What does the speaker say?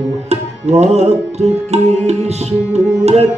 वक्त की सूरत।